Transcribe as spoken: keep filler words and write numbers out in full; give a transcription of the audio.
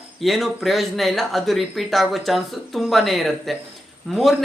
ಏನು ಪ್ರಯೋಜನ ಇಲ್ಲ, ಅದು ರಿಪೀಟ್ ಆಗೋ ಚಾನ್ಸ್ ತುಂಬಾನೇ ಇರುತ್ತೆ. ಮೂರನೇ.